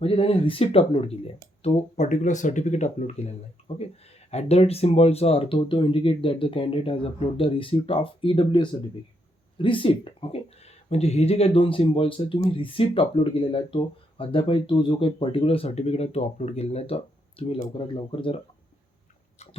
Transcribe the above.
म्हणजे त्याने receipt upload केली आहे, तो particular certificate upload केलेला नाही. Okay, at the rate सिम्बॉलचा अर्थ होतो indicate that the candidate has upload the receipt of EWS certificate. Receipt, okay. म्हणजे हे जे काही दोन सिम्बॉल्स आहेत, तुम्ही रिसिप्ट अपलोड केलेला आहे, तो अद्यापही तो जो काही पर्टिक्युलर सर्टिफिकेट आहे तो अपलोड केलेला नाही. तर तुम्ही लवकरात लवकर जर